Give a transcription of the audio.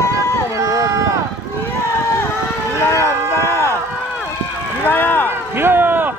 미나야, 미나야, 미나야, 미나야.